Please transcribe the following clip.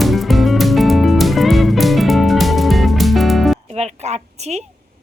এবার কাটছি।